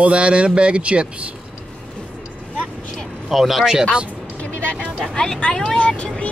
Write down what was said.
All that and a bag of chips. Not chips. Oh, not chips. All right, give me that now, Declan. I only had 2 pieces.